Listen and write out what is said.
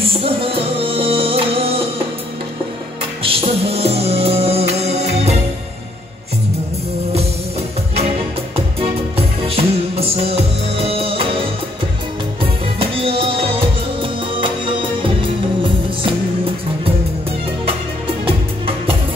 Daha qishda ham kutaman. Kelmasa dunyodan yolg'iz o'taman.